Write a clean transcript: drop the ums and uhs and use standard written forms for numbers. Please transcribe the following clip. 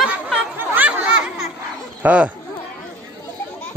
हाँ।